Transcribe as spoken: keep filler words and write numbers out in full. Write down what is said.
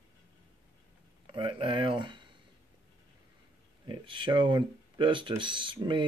Right now, it's showing just a smidge.